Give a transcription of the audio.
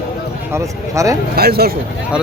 সাড়ে সাড়ে 650।